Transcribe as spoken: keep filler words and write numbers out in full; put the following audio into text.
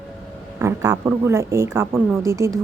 আর কাপড়গুলো, এই কাপড় নদীতে।